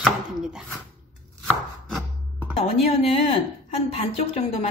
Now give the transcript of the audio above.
됩니다. 어니언은 한 반쪽 정도만.